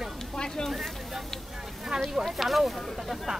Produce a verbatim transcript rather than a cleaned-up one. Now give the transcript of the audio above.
花生，他这一会儿下漏它，它个散。